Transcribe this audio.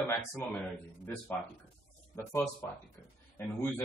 Maximum energy, this particle, the first particle. And who is the